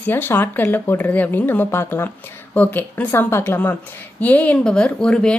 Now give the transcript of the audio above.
ஈஸியாக ஷார்ட்கட்டில் போடுறது அப்படின்னு நம்ம பார்க்கலாம். ஓகே, அந்த சம் பார்க்கலாமா? ஏ என்பவர் ஒரு